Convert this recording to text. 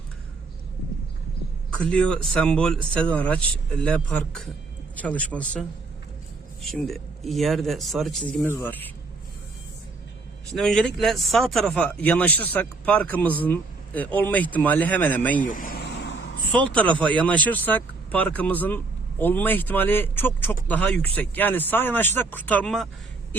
Clio Symbol sedan araç L park çalışması. Şimdi yerde sarı çizgimiz var. Şimdi öncelikle sağ tarafa yanaşırsak parkımızın olma ihtimali hemen hemen yok. Sol tarafa yanaşırsak parkımızın olma ihtimali çok çok daha yüksek. Yani sağ yanaşırsak kurtarma.